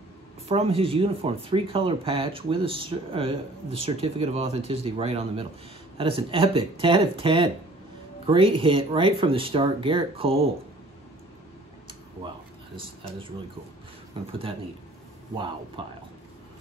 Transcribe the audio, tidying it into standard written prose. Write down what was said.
From his uniform, three-color patch with the certificate of authenticity right on the middle. That is an epic 10 of 10. Great hit right from the start, Gerrit Cole. Wow, that is really cool. I'm going to put that in the wow pile.